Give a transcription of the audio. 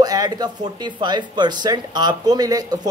add का 45% आपको मिले,